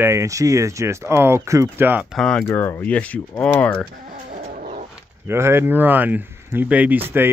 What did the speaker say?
And she is just all cooped up, huh, girl? Yes, you are. Go ahead and run. You babies stay